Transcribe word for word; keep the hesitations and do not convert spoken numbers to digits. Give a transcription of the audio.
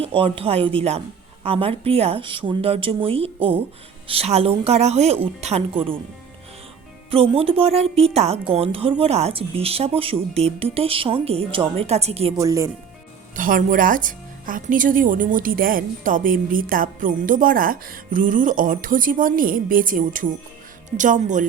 অর্ধ আয়ু দিলাম, আমার প্রিয়া সৌন্দর্যময়ী ও শালঙ্কারা হয়ে উত্থান করুন। প্রমোদবরার পিতা গন্ধর্বরাজ বিশ্বাবসু দেবদূতের সঙ্গে যমের কাছে গিয়ে বললেন, ধর্মরাজ, আপনি যদি অনুমতি দেন তবে মৃতা প্রমদবরা রুরুর অর্ধজীবন নিয়ে বেঁচে উঠুক। যম বললেন।